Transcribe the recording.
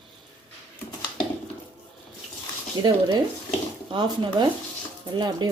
இதை ஒரு 1/2 an hour நல்லா அப்படியே.